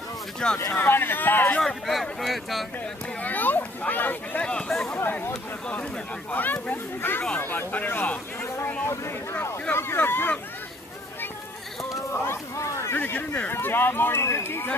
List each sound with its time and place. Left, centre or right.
0.4 s speech: centre
0.7 s speech: left
1.6 s speech: centre
3.2 s speech: left
4.5 s speech: centre
4.8 s speech: left
6.3 s speech: left
9.8 s speech: left
12.5 s speech: left
12.9 s speech: left